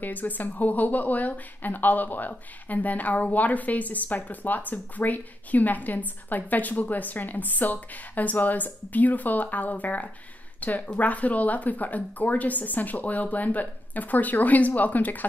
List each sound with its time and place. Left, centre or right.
0.0 s a woman's voice: left